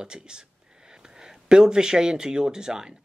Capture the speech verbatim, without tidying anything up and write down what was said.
Build Vishay into your design.